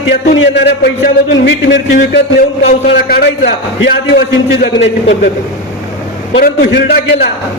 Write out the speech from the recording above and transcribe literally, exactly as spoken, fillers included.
त्यातून येणाऱ्या पैशामधून मीठ मिरची विकत नेऊन पावसाळा काढायचा, ही आदिवासींची जगण्याची पद्धत आहे. परंतु हिरडा गेला.